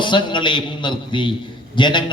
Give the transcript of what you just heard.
ദിവസങ്ങളെ മുൻനിർത്തി ജനങ്ങൾ.